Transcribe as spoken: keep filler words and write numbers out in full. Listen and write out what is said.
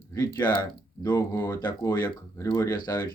Життя довгого, такого як Григорія Савича.